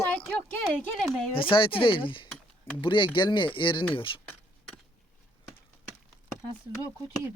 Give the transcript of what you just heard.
Müsait yok, gelemiyor. Müsait değil. Buraya gelmeye eriniyor. Nasıl zor kötü yer.